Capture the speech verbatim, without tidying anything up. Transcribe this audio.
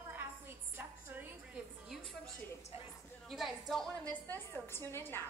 Athlete Steph Curry gives you some shooting tips. You guys don't want to miss this, so tune in now.